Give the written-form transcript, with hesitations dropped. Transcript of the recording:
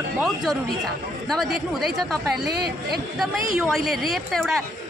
बहुत जरुरी छ। नभए देख्नु हुँदैछ तपाईँहरूले, एकदमै यो अहिले रेप त एउटा।